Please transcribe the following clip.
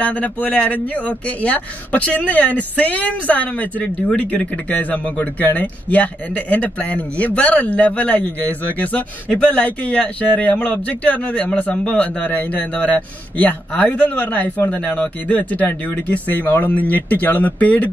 ഭ്രാന്തനെ പോലെ അരഞ്ഞു. Okay yeah, പക്ഷെ ഇന്ന് ഞാൻ സെയിം സാധനം വെച്ചിട്ട് ഡ്യൂട്ടിക്ക് ഒരു കിടുക്കായ സംഭവം കൊടുക്കുകയാണ്. യാ, എന്റെ പ്ലാനിങ് വേറെ ലെവലാക്കി guys. Okay, so ഇപ്പൊ ലൈക്ക് ചെയ്യുക, ഷെയർ ചെയ്യുക. നമ്മളെ ഒബ്ജക്റ്റ് പറഞ്ഞത് നമ്മളെ സംഭവം എന്താ പറയാ, അതിന്റെ എന്താ പറയാ, യാ ആയുധം എന്ന് പറഞ്ഞ ഐഫോൺ തന്നെയാണ്. ഓക്കെ, ഇത് വെച്ചിട്ടാണ് ഡ്യൂട്ടിക്ക് സെയിം അവളൊന്ന് ഞെട്ടിക്കുക, അവളൊന്ന് പേടി.